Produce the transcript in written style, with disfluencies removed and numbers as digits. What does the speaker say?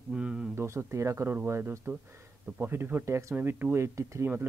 213 करोड़ हुआ है दोस्तों। तो profit before tax में भी 283 मतलब।